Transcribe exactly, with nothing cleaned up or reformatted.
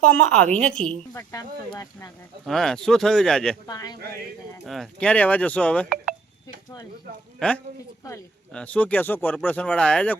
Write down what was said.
આપવામાં આવી નથી. બટામ સુભાષનગર. હા, શું થયું છે આજે? પાણી ભરાઈ ગયા. હા, ક્યાં રહેવા જશો હવે? ખિસકોલી. હે? ખિસકોલી. હા, શું કહેશો, કોર્પોરેશન વાળા આવ્યા છે?